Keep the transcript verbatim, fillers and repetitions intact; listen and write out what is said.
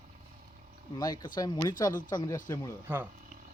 नाही, कसं आहे, मुळी चालू चांगली असल्यामुळं. हां.